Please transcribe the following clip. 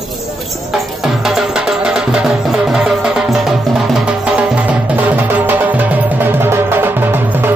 (no speech)